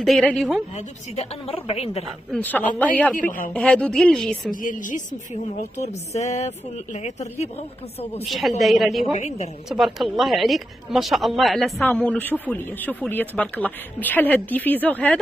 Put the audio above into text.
دايرة ليهم؟ هادو ابتداء من 40 درهم. ان شاء الله يا ربي. هادو ديال الجسم، ديال الجسم فيهم عطور بزاف، والعطر اللي بغاو كنصاوبوه. شحال دايرة ليهم؟ 40 درهم. تبارك الله عليك، ما شاء الله على صامون. وشوفوا لي، شوفوا لي تبارك الله بشحال هاد ال diffuseur هذا.